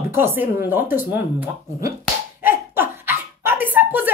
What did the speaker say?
Because say, don't take small. But my disciples.